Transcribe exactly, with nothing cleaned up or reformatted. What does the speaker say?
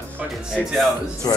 Fucking six hours.